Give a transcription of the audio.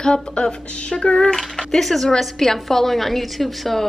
Cup of sugar. This is a recipe I'm following on YouTube, so